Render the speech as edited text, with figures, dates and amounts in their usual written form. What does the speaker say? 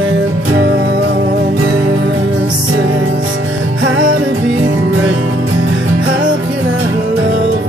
Promises how to be brave. How can I love?